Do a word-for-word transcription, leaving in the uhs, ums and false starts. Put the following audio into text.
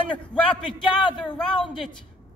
Rapid, gather round it.